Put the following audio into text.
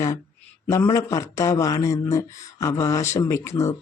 നമ്മളെ ഭർത്താവാണ് എന്ന് അവകാശം വയ്ക്കുന്നത്.